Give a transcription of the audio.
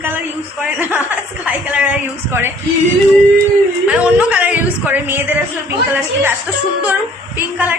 Colour use করে না, sky colour use করে, মানে অন্য কালার ইউজ করে। মেয়েদের আসলে পিঙ্ক কালার, কিন্তু এত সুন্দর পিঙ্ক কালার।